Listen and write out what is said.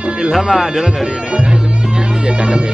Ilham andalan hari ini. Ya cakep.